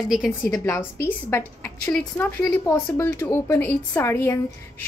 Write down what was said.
They can see the blouse piece, but actually it's not really possible to open each saree and